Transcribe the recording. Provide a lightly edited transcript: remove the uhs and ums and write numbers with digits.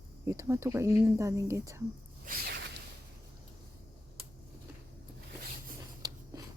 이 토마토가 익는다는 게 참.